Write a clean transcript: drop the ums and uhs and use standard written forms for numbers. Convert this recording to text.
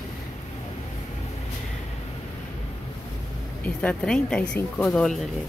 Está a $35.